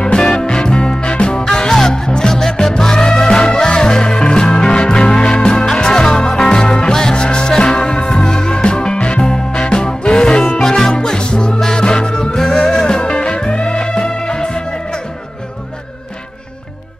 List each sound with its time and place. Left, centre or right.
0.0 s music: centre
10.6 s music: centre